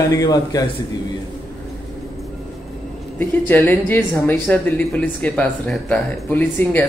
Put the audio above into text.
आने के बाद क्या स्थिति हुई है? देखिए, चैलेंजेस हमेशा दिल्ली पुलिस के पास रहता है। पुलिसिंग।